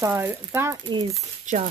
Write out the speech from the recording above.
So that is just